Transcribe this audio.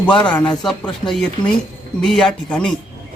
उभा राहण्याचा प्रश्न येत नाही. मी या ठिकाणी.